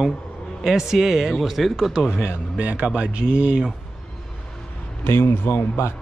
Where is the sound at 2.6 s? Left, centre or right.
Right.